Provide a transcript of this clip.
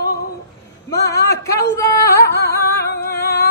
Más caudal.